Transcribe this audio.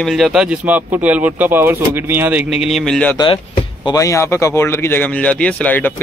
मिल जाता है, जिसमें आपको 12 वोल्ट का पावर सॉकेट भी यहाँ देखने के लिए मिल जाता है। और भाई यहाँ पर कप होल्डर की जगह मिल जाती है स्लाइड अप।